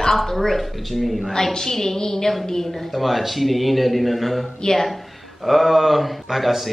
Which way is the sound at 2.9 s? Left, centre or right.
Centre.